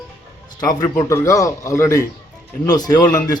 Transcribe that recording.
Staff రిపోర్టర్గా already ఎన్నో సేవలు అందిస్తూ.